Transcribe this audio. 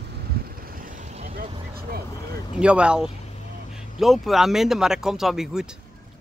Jawel. Lopen wel minder, maar dat komt wel weer goed.